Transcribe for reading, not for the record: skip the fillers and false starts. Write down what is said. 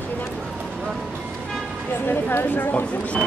Bak.